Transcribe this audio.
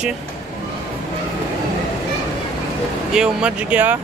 ये उमच गया।